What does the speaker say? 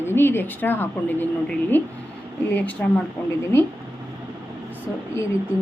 ಇದು ಎಕ್ಸ್ಟ್ರಾ ಹಾಕ್ಕೊಂಡಿದ್ದೀನಿ ನೋಡಿರಿ, ಇಲ್ಲಿ ಎಕ್ಸ್ಟ್ರಾ ಮಾಡ್ಕೊಂಡಿದ್ದೀನಿ. ಸೊ ಈ ರೀತಿ.